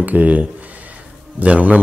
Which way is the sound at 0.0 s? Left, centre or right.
Right.